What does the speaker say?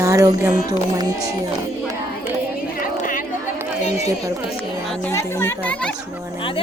ఆరోగ్యంతో మంచిగా హెల్తీ పర్పస్లో కానీ దేని పర్పస్లో.